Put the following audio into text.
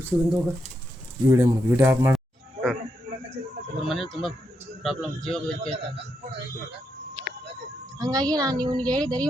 Video ಮಾಡೋದು, video of ಮಾಡಿ. ಇವ್ರ ಮನೇಲಿ ತುಂಬ ಪ್ರಾಬ್ಲಮ್, ಜೀವ ಬೆದರಿಕೆ ಐತೆ. ಹಂಗಾಗಿ ನಾನು ಇವ್ನಿಗೆ ಹೇಳಿದೆ ರೀ.